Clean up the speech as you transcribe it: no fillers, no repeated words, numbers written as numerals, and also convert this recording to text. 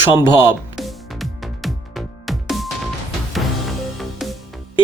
সম্ভব।